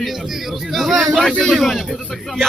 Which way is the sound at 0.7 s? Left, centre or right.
Centre.